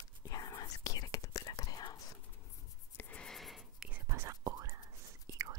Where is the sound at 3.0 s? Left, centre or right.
Centre.